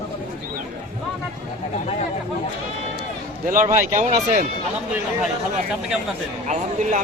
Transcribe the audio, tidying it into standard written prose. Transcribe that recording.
দেলোয়ার ভাই, কেমন আছেন? আলহামদুলিল্লাহ ভাই, ভালো আছি। আপনি কেমন আছেন? আলহামদুলিল্লাহ।